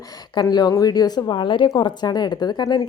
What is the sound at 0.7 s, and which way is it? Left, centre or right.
Speech, left.